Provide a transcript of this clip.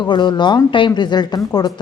Long time ರಿಸಲ್ಟನ್ನು ಕೊಡುತ್ತವೆ.